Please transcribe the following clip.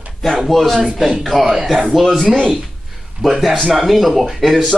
That was me. Thank God. Yes. That was me. But that's not me no more. And it's